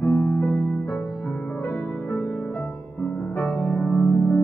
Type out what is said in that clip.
(no speech)